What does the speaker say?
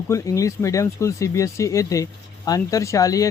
Gurukul English medium school CBSE येथे आंतरशालेय.